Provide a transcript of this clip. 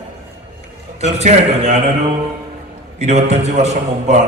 തീർച്ചയായിട്ടും ഞാനൊരു 25 വർഷം മുമ്പാണ്.